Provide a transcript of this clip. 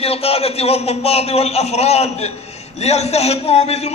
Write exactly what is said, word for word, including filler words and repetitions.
القادة والضباط والأفراد ليلتحقوا بزملائهم.